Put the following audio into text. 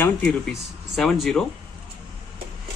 70 rupees, 70.